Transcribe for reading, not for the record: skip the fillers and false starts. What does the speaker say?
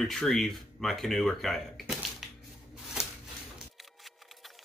Retrieve my canoe or kayak.